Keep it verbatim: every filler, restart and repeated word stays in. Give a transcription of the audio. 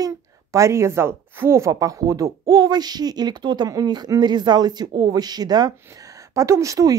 Порезал Фофа, походу, овощи, или кто там у них нарезал эти овощи, да. Потом что